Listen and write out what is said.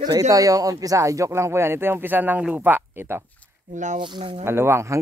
So ito yung umpisa, joke lang po yan. Ito yung umpisa ng lupa. Ito. Ang lawak ng Maluwang.